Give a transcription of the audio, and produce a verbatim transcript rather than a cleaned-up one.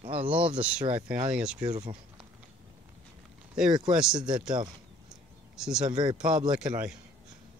I love the striping. I think it's beautiful. They requested that uh, since I'm very public and I